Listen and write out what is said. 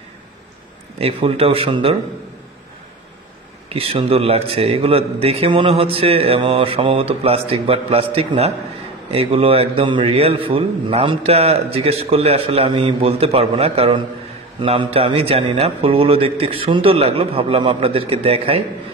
এই ফুলটাও সুন্দর, কি সুন্দর লাগছে। এগুলো দেখে মনে হচ্ছে সম্ভবত plastic, but plastic না, এগুলো একদম রিয়েল ফুল। নামটা জিজ্ঞেস করলে আসলে আমি বলতে পারবো না, কারণ নামটা আমি জানি না। ফুলগুলো দেখতে সুন্দর লাগলো, ভাবলাম আপনাদেরকে দেখাই।